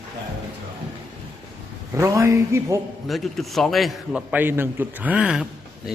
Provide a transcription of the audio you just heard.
126เหลือจุด2เองลดไป 1.5 ครับ